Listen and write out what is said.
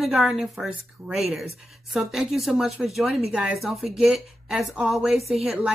Kindergarten and first graders. So thank you so much for joining me, guys. Don't forget, as always, to hit like.